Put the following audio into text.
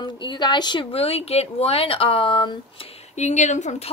You guys should really get one. You can get them from